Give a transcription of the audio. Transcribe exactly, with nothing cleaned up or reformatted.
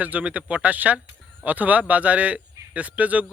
জমিতে পটাশ সার অথবা বাজারে স্প্রেযোগ্য।